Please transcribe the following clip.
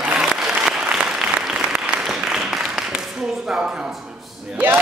And schools without counselors.